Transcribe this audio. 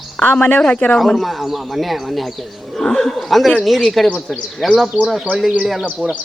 ಆ ಮನೆಯವ್ರು ಹಾಕ್ಯಾರ ಅವ್ರ? ಅವ್ರು ಮೊನ್ನೆ ಮೊನ್ನೆ ಹಾಕ್ಯಾರ. ಅಂದ್ರೆ ನೀರು ಈ ಕಡೆ ಬರ್ತದೆ, ಎಲ್ಲ ಪೂರ ಸೊಳ್ಳೆ ಗಿಳಿ ಎಲ್ಲ ಪೂರ.